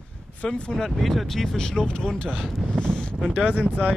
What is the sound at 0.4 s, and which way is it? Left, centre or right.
Speech, left.